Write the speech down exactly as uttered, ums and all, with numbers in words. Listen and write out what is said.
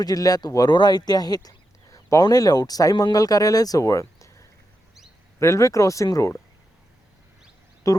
जिल्ह्यात वरोरा येथे आहेत. पावणे लेआउट, साई मंगल कार्यालयाजवळ, railway crossing road. तुर.